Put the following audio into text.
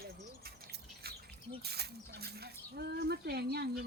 เออ มะแตงย่างอยู่